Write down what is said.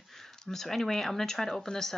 So anyway, I'm going to try to open this up.